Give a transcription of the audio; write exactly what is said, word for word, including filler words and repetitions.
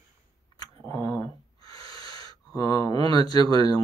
어, 그 오늘 찍을.